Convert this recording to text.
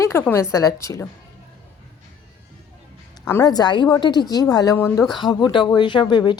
অনেক রকমের স্যালাড ছিল। আমরা যাই বটে ঠিকই, ভালো মন্দ খাবো টাবো এইসব ভেবে।